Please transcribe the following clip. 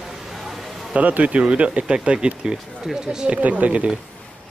Dada, tui dibi, ekta ekta ke dibi. Ekta ekta ke dibi.